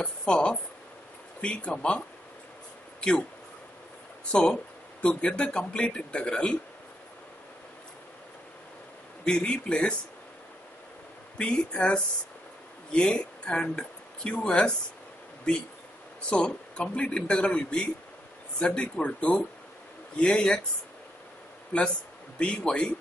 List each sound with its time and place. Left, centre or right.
0.0 s speech: centre
4.3 s speech: centre
9.2 s speech: centre
11.3 s speech: centre
16.3 s speech: centre
22.4 s speech: centre